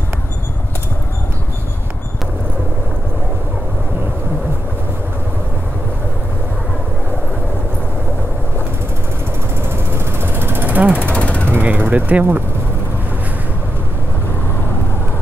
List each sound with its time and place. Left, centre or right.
9.9 s vehicle: right
11.0 s ratchet: left
11.6 s vehicle: right